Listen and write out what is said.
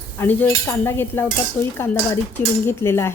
आणि जो एक कांदा घेतला होता तोही कांदा बारीक चिरून घेतलेला आहे.